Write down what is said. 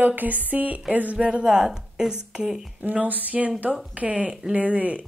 Lo que sí es verdad es que no siento que le dé